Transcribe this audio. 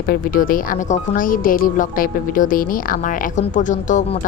টাইপের ভিডিও দিই। আমি কখনোই ডেইলি ভ্লগ টাইপের ভিডিও দিইনি। আমার এখন পর্যন্ত।